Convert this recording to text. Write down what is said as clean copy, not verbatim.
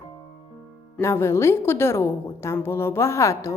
На велику дорогу, там було багато.